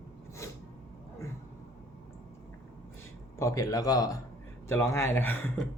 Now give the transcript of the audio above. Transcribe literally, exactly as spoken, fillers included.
พอเผ็ดแล้วก็จะร้องไห้นะครับ